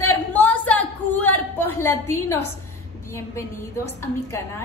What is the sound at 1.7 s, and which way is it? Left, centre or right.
Speech, centre.